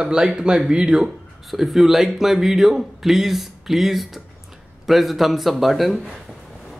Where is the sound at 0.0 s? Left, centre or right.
Centre.